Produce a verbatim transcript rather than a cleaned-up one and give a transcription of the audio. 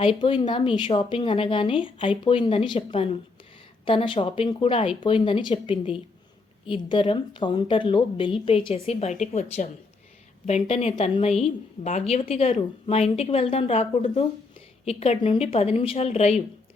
అయిపోయిందా మీ షాపింగ్ అనగానే అయిపోయిందని చెప్పాను. తన షాపింగ్ కూడా అయిపోయిందని చెప్పింది. ఇద్దరం కౌంటర్లో బిల్ పే చేసి బయటకు వచ్చాం. వెంటనే తన్మయి, భాగ్యవతి గారు మా ఇంటికి వెళ్దాం రాకూడదు, ఇక్కడి నుండి పది నిమిషాలు డ్రైవ్.